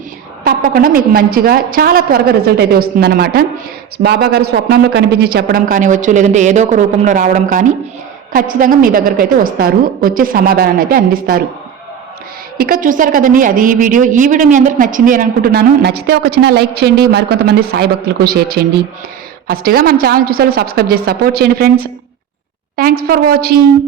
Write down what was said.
తప్పకుండా మీకు మంచిగా చాలా త్వరగా రిజల్ట్ అయితే వస్తుందన్నమాట. బాబా గారు స్వప్నంలో కనిపించి చెప్పడం కానివచ్చు, లేదంటే ఏదో ఒక రూపంలో రావడం కానీ ఖచ్చితంగా మీ దగ్గరకు అయితే వస్తారు, వచ్చి సమాధానాన్ని అయితే అందిస్తారు. ఇక చూసారు కదండి, అది ఈ వీడియో. ఈ వీడియో మీ అందరికి నచ్చింది అని అనుకుంటున్నాను. నచ్చితే ఒక చిన్న లైక్ చేయండి, మరికొంతమంది సాయి భక్తులకు షేర్ చేయండి. ఫస్ట్గా మన ఛానల్ చూసారు సబ్స్క్రైబ్ చేసి సపోర్ట్ చేయండి friends. Thanks for watching.